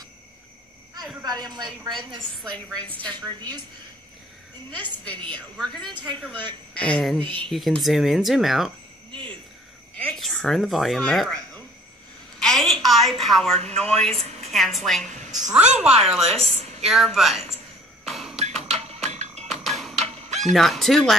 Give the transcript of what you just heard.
Hi everybody, I'm Lady Red and this is Lady Red's Tech Reviews. In this video, we're going to take a look at And you can zoom in, zoom out. New Turn the volume up. AI-powered noise-canceling true wireless earbuds. Not too loud.